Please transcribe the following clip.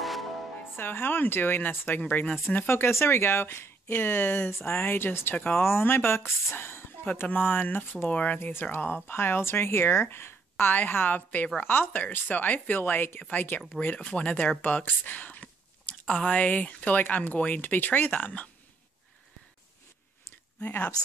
So how I'm doing this, if I can bring this into focus, there we go, is I just took all my books, put them on the floor. These are all piles right here. I have favorite authors, so I feel like if I get rid of one of their books, I feel like I'm going to betray them. My absolute